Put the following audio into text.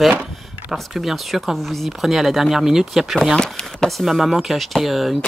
Parce que bien sûr, quand vous vous y prenez à la dernière minute, il n'y a plus rien. Là, c'est ma maman qui a acheté une